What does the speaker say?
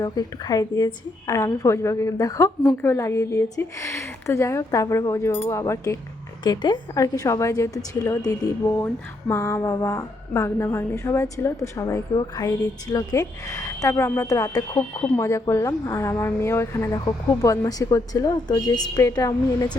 ওকে একটু খাইয়ে দিয়েছি, আর আমি ফৌজিবাবুকে দেখো মুখেও লাগিয়ে দিয়েছি। তো যাই হোক, তারপরে ফৌজিবাবু আবার কেক কেটে আর কি, সবাই যেহেতু ছিল, দিদি, বোন, মা, বাবা, ভাগনা ভাগ্নি সবাই ছিল, তো সবাইকেও খাইয়ে দিচ্ছিলো কেক। তারপর আমরা তো রাতে খুব খুব মজা করলাম। আর আমার মেয়েও এখানে দেখো খুব বদমাশি করছিলো। তো যে স্প্রেটা আমি এনেছি।